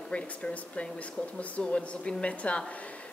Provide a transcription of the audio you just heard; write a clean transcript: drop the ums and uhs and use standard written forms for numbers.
Great experience playing with Kurt Masur and Zubin Mehta.